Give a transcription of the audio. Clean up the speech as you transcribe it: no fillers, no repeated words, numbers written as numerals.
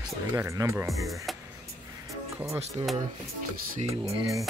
So they got a number on here. Call store to see when.